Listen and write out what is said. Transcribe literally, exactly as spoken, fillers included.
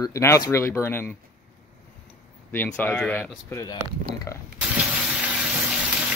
Now it's really burning the insides of that. All right, let's put it out. Okay.